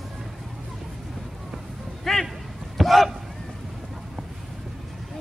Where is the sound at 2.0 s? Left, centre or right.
Centre.